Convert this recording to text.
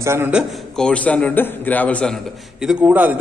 Sand ഉണ്ട്, course sand ഉണ്ട്, gravel sand ഉണ്ട്. ഇത് കൂടാതെ.